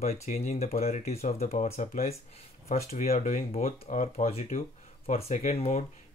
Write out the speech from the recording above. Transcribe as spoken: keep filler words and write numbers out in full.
By changing the polarities of the power supplies. First we are doing both are positive. For second mode,